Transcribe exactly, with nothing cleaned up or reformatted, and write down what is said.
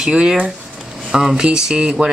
Computer, um, P C, whatever.